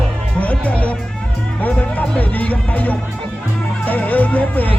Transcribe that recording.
เหมือนกันเลยครับโมเมนตัมไม่ดีครับใบหยก เตะเองล้มเอง